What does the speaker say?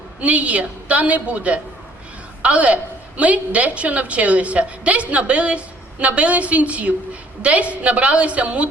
Не є та не буде. Але ми дещо навчилися, десь набили синців, десь набралися.